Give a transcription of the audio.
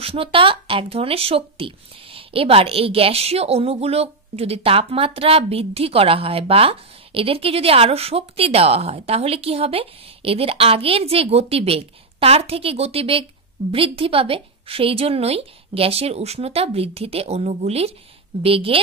উষ্ণতা এক ধরনের শক্তি। এবার এই গ্যাসীয় অণুগুলো যদি তাপমাত্রা বৃদ্ধি করা হয় বা এদেরকে যদি আরো শক্তি দেওয়া হয়, তাহলে কি হবে? এদের আগের যে গতিবেগ তার থেকে গতিবেগ বৃদ্ধি পাবে। সেই জন্যই গ্যাসের উষ্ণতা বৃদ্ধিতে অণুগুলির বেগের